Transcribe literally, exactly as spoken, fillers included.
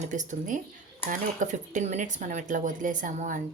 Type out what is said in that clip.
అనిపిస్తుంది. కానీ ఒక ఫిఫ్టీన్ మినిట్స్ మనం ఇట్లా వదిలేసాము అంటే.